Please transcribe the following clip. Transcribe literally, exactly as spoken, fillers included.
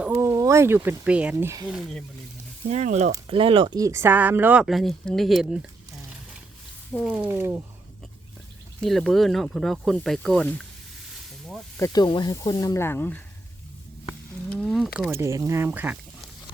โอ้ย อยู่เป็นเปลี่ยนนี่ นี่นี่นี่มันนี่ ย่างเลาะและเลาะอีกสามรอบแล้วนี่ยังได้เห็น โอ้ นี่ระเบ้อเนาะเพราะว่าคนไปก่อน ไปรถ กระจงไว้ให้คนน้ำหลัง อืมก่อแดงงามคัก